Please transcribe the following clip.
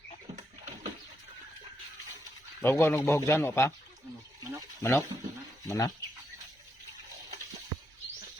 Bahog ko nagbahog dyan, o pa? Ano? Manok? Manok? Mana?